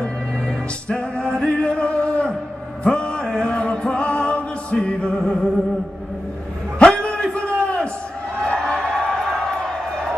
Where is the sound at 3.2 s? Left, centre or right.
Centre.